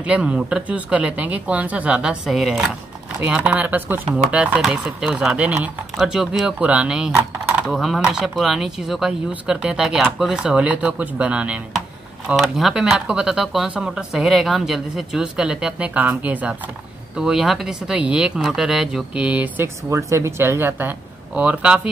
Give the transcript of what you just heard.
Motor choose कर लेते हैं कि कौन सा ज़्यादा सही रहेगा। तो यहाँ पे हमारे पास कुछ मोटर्स है, देख सकते हो ज़्यादा नहीं है और जो भी हो पुराने ही हैं। तो हम हमेशा पुरानी चीज़ों का यूज़ करते हैं ताकि आपको भी सहूलियत हो कुछ बनाने में। और यहाँ पे मैं आपको बताता हूँ कौन सा मोटर सही रहेगा, हम जल्दी से चूज़ कर लेते हैं अपने काम के हिसाब से। तो यहाँ पे देख सकते हो ये एक मोटर है जो कि 6 वोल्ट से भी चल जाता है और काफ़ी।